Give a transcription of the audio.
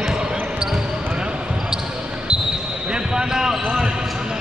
We have timeout. One.